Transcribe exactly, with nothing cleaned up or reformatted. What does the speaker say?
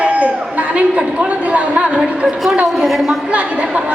ನಾನೇನು ಕಟ್ಕೊಳ್ಳೋದಿಲ್ಲ ಅವ್ರನ್ನ, ಆಲ್ರೆಡಿ ಕಟ್ಕೊಂಡು ಅವ್ರಿಗೆ ಎರಡು ಮಕ್ಕಳಾಗಿದೆ, ಪರವಾಗಿಲ್ಲ.